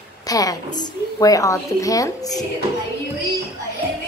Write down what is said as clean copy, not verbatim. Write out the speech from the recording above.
Pants. Where are the pants?